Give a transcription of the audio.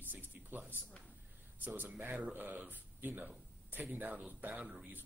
60 plus. So it's a matter of, you know, taking down those boundaries.